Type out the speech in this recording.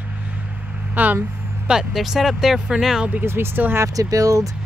But they're set up there for now because we still have to build.